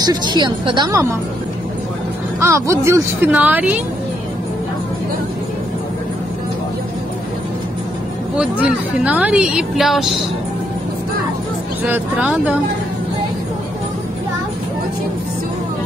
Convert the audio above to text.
Шевченко, да, мама? А, вот дельфинарий. Вот дельфинарий и пляж. Отрада.